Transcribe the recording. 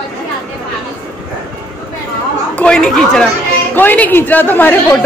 कोई नहीं खींच रहा, कोई नहीं खींच रहा तुम्हारे फोटो।